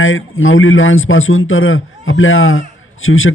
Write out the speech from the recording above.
माऊली लॉन्सपासून तर आपल्या शिवशक्ती.